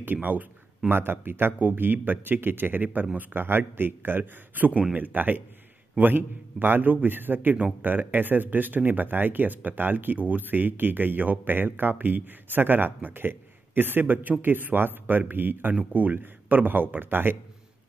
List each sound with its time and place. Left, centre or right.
0.0 s speech: right